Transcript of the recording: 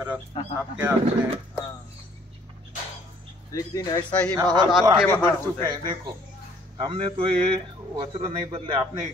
आपके हाथ में। एक दिन ऐसा ही माहौल आपके आप तो आगे बढ़ चुके वहाँ हो जाए। हैं। देखो, हमने तो ये वस्त्र नहीं बदले, आपने।